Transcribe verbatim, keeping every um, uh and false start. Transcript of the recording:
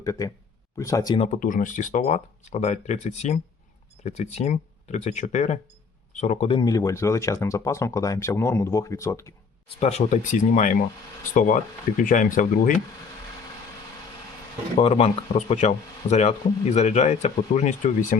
п'яти. Пульсації на потужності сто ват складають тридцять сім, тридцять сім, тридцять чотири, сорок один мілівольт. З величезним запасом вкладаємося в норму два відсотки. З першого Type-C знімаємо сто ват, підключаємося в другий. Павербанк розпочав зарядку і заряджається потужністю.